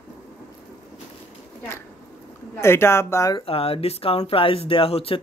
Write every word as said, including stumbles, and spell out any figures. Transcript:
এটা আবার discount price দেওয়া হচ্ছে।